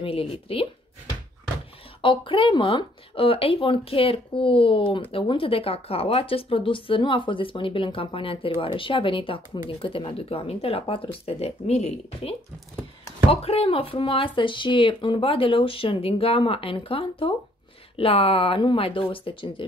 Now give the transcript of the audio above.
Ml. O cremă Avon Care cu unt de cacao. Acest produs nu a fost disponibil în campania anterioară și a venit acum, din câte mi-aduc eu aminte, la 400 de mililitri. O cremă frumoasă și un body lotion din gama Encanto la numai 250.